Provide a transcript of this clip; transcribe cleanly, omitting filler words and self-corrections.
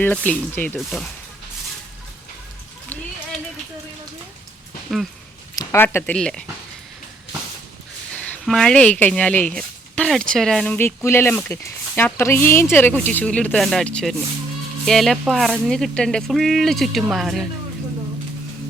Clean ചെയ്തു കേട്ടോ. വട്ടത്തില്ലേ മഴയായി കഴിഞ്ഞാലേ എത്ര അടിച്ചു വരാനും വെക്കൂലല്ലേ നമുക്ക്. ഞാൻ അത്രയും ചെറിയ കുറ്റിച്ചൂലെടുത്ത് കണ്ട് അടിച്ചു വരുന്നു. ഇല പറഞ്ഞ് കിട്ടണ്ടേ, ഫുള്ള് ചുറ്റും മാറിയാണ്.